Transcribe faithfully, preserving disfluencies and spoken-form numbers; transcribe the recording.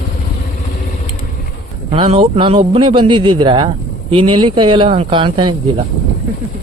ನಾನು ನಾನು ಒಬ್ಬನೇ ಬಂದಿದ್ದಿದ್ರೆ ಈ ನೆಲ್ಲಿಕಾಯಿ ಎಲ್ಲ ನಂಗೆ ಕಾಣ್ತಾನೆ ಇದ್ದಿಲ್ಲ.